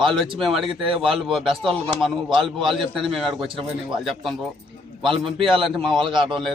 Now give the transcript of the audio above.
వాళ్ళు వచ్చి మేము అడిగితే వాళ్ళు బెస్తవాళ్ళు రమ్మను, వాళ్ళు చెప్తేనే మేము ఇక్కడికి వచ్చినామని వాళ్ళు చెప్తున్నారు. వాళ్ళు పంపించాలంటే మా వాళ్ళు కావడం లేదు.